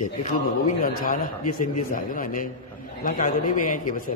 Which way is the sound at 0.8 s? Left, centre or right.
Left.